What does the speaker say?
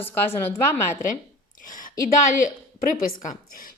Сказано 2 метри. І далі приписка.